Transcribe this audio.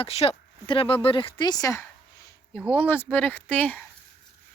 Так що треба берегтися і голос берегти.